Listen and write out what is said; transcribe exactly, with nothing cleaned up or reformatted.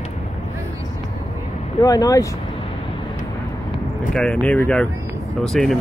You all right, Nige? Okay, and here we go. So we'll see you in a minute.